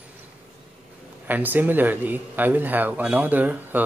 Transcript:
And similarly, I will have another